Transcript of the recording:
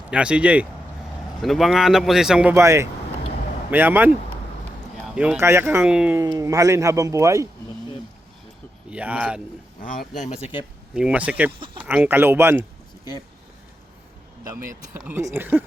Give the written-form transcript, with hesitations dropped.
Ya, CJ. Ano ba nga hanap mo sa isang babae? Mayaman? Yung kaya kang mahalin habang buhay? Yan. Ang hanap niya, yung masikip. Yung masikip ang kalooban. Masikip. Damit.